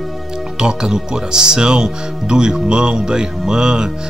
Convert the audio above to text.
Toca no coração do irmão, da irmã.